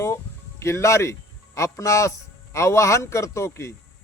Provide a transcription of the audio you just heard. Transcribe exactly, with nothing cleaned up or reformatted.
किल्लारी आपणास आवाहन करतो की.